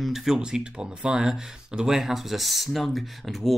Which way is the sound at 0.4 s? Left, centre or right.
Centre.